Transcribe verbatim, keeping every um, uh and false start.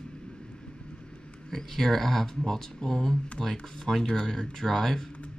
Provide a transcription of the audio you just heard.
Right here I have multiple, like find your drive.